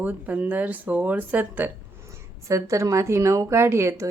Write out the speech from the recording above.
15, 16, 17. 17માંથી 9 કાઢીએ તો.